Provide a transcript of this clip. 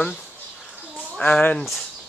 And